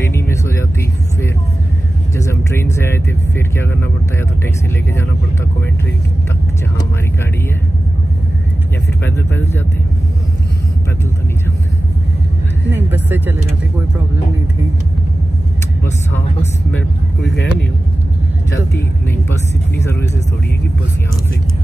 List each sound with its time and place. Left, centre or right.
0.0 s vehicle: centre
2.1 s vehicle: centre
9.0 s a sound: centre
12.6 s vehicle: centre
15.8 s vehicle: centre
17.2 s vehicle: left
19.0 s vehicle: centre